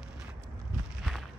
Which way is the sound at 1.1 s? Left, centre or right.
Centre.